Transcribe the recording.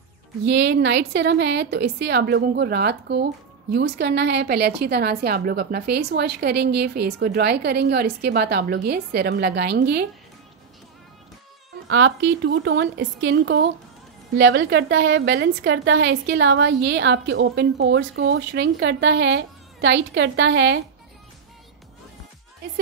ये night serum है, तो इसे आप लोगों को रात को यूज़ करना है। पहले अच्छी तरह से आप लोग अपना फेस वॉश करेंगे, फेस को ड्राई करेंगे और इसके बाद आप लोग ये सीरम लगाएंगे। आपकी to tone skin को लेवल करता है, बैलेंस करता है। इसके अलावा ये आपके ओपन पोर्स को श्रिंक करता है, टाइट करता है। इस